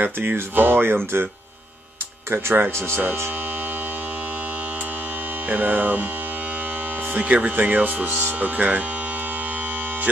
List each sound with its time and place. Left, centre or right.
0.0 s speech: right
2.3 s speech: right
5.5 s speech: right
7.2 s speech: right